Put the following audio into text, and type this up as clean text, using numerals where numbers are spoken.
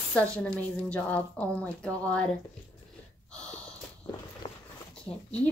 Such an amazing job. Oh my god. I can't even.